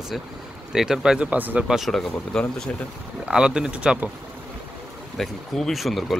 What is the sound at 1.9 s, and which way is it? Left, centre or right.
Speech, centre.